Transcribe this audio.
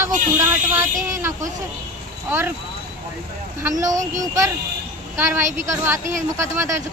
वो कूड़ा हटवाते हैं ना कुछ, और हम लोगों के ऊपर कार्रवाई भी करवाते हैं, मुकदमा दर्ज।